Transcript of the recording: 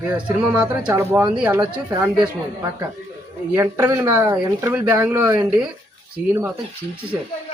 Cinema మాత్రం చాలా బాగుంది, వెళ్ళొచ్చు. Fan base movie పక్క. ఇంటర్వెల్ బ్యాంగ్లో అండి సీన్ మాత్రం చించేశారు.